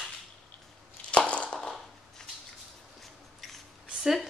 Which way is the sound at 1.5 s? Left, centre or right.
Centre.